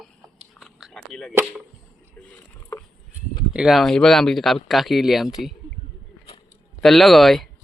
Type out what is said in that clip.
हे बघा, आमची काकी इली आमची. चल्लो गय.